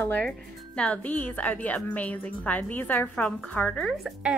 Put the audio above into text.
Now these are the amazing find. These are from Carter's.